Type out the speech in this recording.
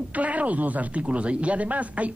Claros los artículos ahí. Y además hay